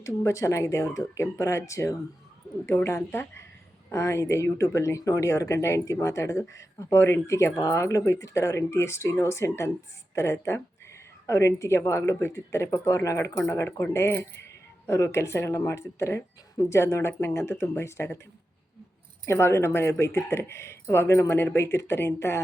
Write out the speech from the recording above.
ತುಂಬ ಚೆನ್ನಾಗಿದೆ ಅವ್ರದ್ದು. ಕೆಂಪರಾಜ್ ಗೌಡ ಅಂತ ಇದೆ ಯೂಟ್ಯೂಬಲ್ಲಿ ನೋಡಿ. ಅವ್ರ ಗಂಡ ಹೆಂಡ್ತಿ ಮಾತಾಡೋದು. ಪಾಪ ಅವ್ರ ಹೆಂಡ್ತಿಗೆ ಯಾವಾಗಲೂ ಬೈತಿರ್ತಾರೆ. ಅವ್ರ ಹೆಂಡ್ತಿ ಎಷ್ಟು ಇನ್ನೋಸೆಂಟ್ ಅನಿಸ್ತಾರೆ ಅಂತ. ಅವ್ರ ಹೆಂಡ್ತಿಗೆ ಯಾವಾಗಲೂ ಬೈತಿರ್ತಾರೆ. ಪಾಪ ಅವ್ರು ನಗಾಡ್ಕೊಂಡು ನಗಾಡ್ಕೊಂಡೇ ಅವರು ಕೆಲಸಗಳನ್ನ ಮಾಡ್ತಿರ್ತಾರೆ. ನಿಜ ನೋಡೋಕೆ ನನಗಂತೂ ತುಂಬ ಇಷ್ಟ ಆಗುತ್ತೆ. ಯಾವಾಗಲೂ ನಮ್ಮ ಮನೆಯವ್ರು ಬೈತಿರ್ತಾರೆ, ಯಾವಾಗಲೂ ನಮ್ಮ ಮನೆಯವ್ರು ಬೈತಿರ್ತಾರೆ ಅಂತ.